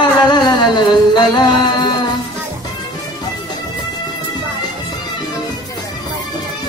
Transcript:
La la la la la la la.